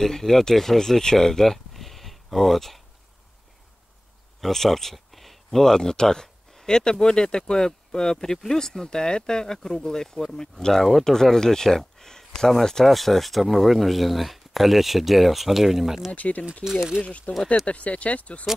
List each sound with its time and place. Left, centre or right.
0.0 s speech: centre
4.4 s speech: centre
16.1 s speech: left
16.6 s speech: centre
17.3 s speech: left